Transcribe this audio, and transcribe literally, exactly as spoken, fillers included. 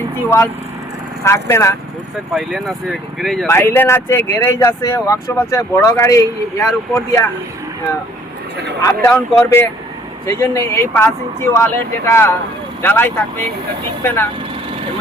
ইঞ্চি ওয়াল থাকবে না। Road side bylane আছে, গ্যারেজ আছে। বাইলেন আছে, গ্যারেজ আছে, ওয়ার্কশপ আছে, বড় গাড়ি ইয়ার উপর দিয়া আপ ডাউন করবে। সেই জন্য এই পাঁচ ইঞ্চি ওয়ালের যেটা ঢালাই থাকবে, এটা টিকবে না।